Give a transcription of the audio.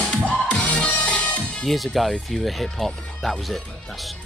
Years ago, if you were hip hop, that was it. That's